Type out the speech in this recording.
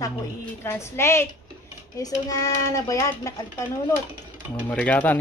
Ako i-translate. Isu nga nabayag, agpanunot. Oh, marigatan.